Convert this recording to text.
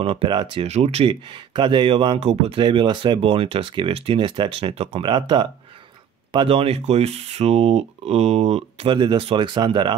Operacije žuči, kada je Jovanka upotrebila sve bolničarske veštine stečene tokom rata, pa do onih koji tvrde da su Aleksandar